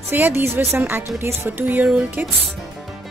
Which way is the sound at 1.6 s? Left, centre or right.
Centre.